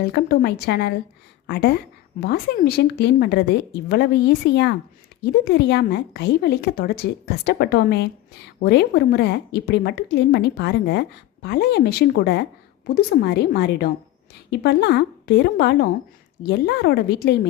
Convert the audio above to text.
Welcome to my channel. அட, washing machine clean பண்ணுறது இவ்வளவு ஈஸியா? இது தெரியாமல் கை வலிக்க தொடச்சி கஷ்டப்பட்டோமே. ஒரே ஒரு முறை இப்படி மட்டும் க்ளீன் பண்ணி பாருங்கள், பழைய மிஷின் கூட புதுசு மாதிரி மாறிடும். இப்போல்லாம் பெரும்பாலும் எல்லாரோட வீட்லேயுமே.